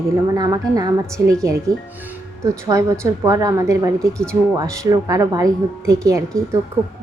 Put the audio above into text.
দিল, মানে আমাকে না, আমার ছেলেকে আর কি। তো 6 বছর পর আমাদের বাড়িতে কিছু আসলো কারো বাড়ি থেকে আর কি, তো খুব।